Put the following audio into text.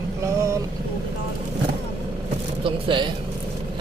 พร้อม สงสัย